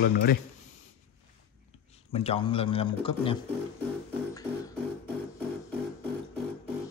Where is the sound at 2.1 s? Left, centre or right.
Centre.